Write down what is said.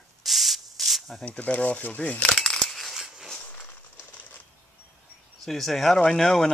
I think the better off you'll be. So you say, how do I know when